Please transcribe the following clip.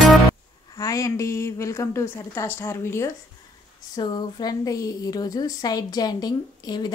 Hi అండి, welcome to Saritha star videos. So friend, ఈరోజు side jointing ఏ విధంగా